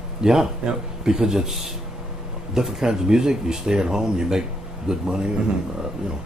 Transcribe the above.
Yeah. Yep. Because it's different kinds of music. You stay at home, you make good money, and you know.